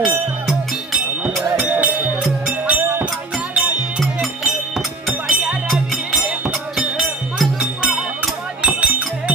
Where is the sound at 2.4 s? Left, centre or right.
Right.